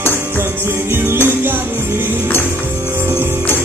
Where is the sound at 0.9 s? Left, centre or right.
Right.